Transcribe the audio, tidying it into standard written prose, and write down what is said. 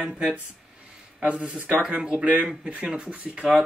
Pads. Also das ist gar kein Problem mit 450 Grad.